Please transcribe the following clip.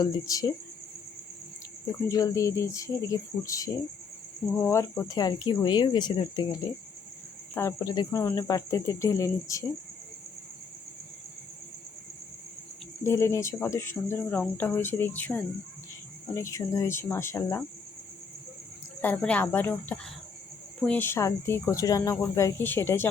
দিচ্ছে। দেখুন জল দিয়ে দিয়েছে, এদিকে ফুটছে, হওয়ার পথে আর কি, হয়েও গেছে ধরতে গেলে। তারপরে দেখুন অন্য পাত্রেতে ঢেলে নিচ্ছে, ঢেলে নিয়েছে। কত সুন্দর রঙটা হয়েছে দেখছেন, অনেক সুন্দর হয়েছে মাশাআল্লাহ। তারপরে আবারও একটা পুঁইয়ের শাক দিয়ে কচু রান্না করবে আর কি, সেটাই।